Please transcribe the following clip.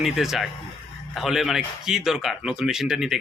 নিতে চায়, তাহলে মানে কি দরকার নতুন মেশিনটা নিতে?